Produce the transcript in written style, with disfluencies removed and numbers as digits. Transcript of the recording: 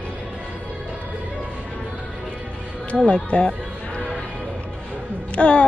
I like that.